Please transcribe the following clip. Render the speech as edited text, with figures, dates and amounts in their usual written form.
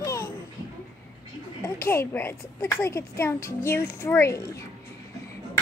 Okay, Breads, looks like it's down to you three.